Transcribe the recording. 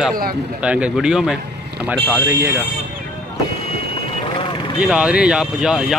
आप बताएंगे वीडियो में, हमारे साथ रहिएगा। जी नाज़रीन, यहाँ।